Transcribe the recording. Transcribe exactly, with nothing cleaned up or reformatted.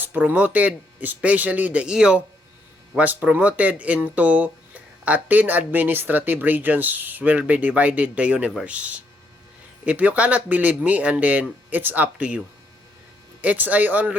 Promoted, especially the E O, was promoted into a ten administrative regions will be divided the universe. If you cannot believe me, and then it's up to you. It's I only.